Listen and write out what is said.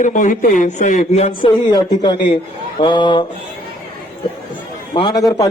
मोहिते साहेब यांचंही या ठिकाणी महानगरपालिका.